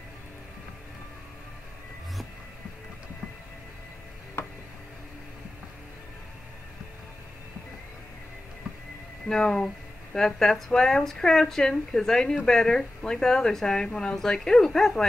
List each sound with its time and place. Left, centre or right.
4.4 s music: left
9.3 s a woman's voice: centre